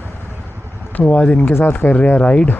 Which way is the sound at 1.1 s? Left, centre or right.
Left.